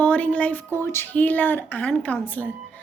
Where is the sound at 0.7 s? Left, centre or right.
Left.